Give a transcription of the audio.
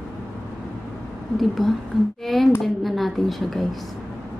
Diba? And then, blend na natin siya, guys.